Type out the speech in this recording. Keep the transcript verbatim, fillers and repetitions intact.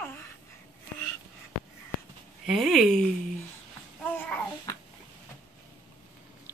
Hey.